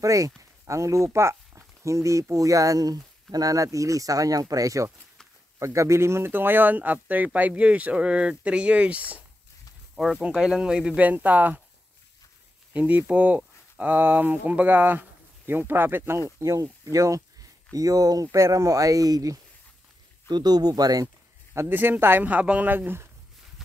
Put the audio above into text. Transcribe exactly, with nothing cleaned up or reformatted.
Pre, ang lupa, hindi po yan nananatili sa kanyang presyo. Pagkabili mo nito ngayon, after five years or three years, or kung kailan mo ibibenta, hindi po, um, kumbaga, yung profit ng yung yung yung pera mo ay tutubo pa rin. At the same time, habang nag